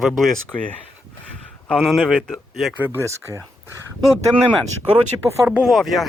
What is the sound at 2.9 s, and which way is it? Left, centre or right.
Speech, right.